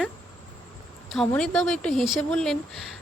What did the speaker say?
সমরজিৎবাবু একটু হেসে বললেন,